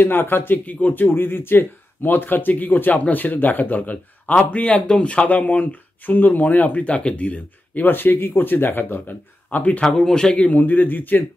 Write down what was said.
না খাচ্ছে, কি করছে, উড়িয়ে দিচ্ছে, মদ খাচ্ছে, কি করছে, আপনার সেটা দেখার দরকার। আপনি একদম সাদা মন, সুন্দর মনে আপনি তাকে দিলেন, এবার সে কি করছে দেখার দরকার। আপনি ঠাকুরমশাইকে মন্দিরে দিচ্ছেন,